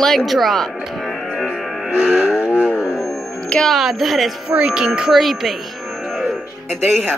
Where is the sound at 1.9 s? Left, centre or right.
Right.